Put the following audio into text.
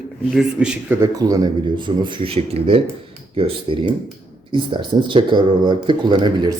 Düz ışıkta da kullanabiliyorsunuz. Şu şekilde göstereyim. İsterseniz çakar olarak da kullanabilirsiniz.